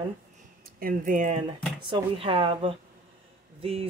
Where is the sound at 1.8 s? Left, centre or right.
Right.